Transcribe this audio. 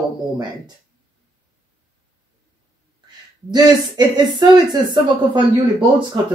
Moment. Dus het is zoiets als sommige van jullie Boogschutter.